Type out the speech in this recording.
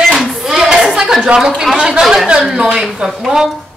Yeah, this is like a drama queen, but she's not like the annoying drama. Well.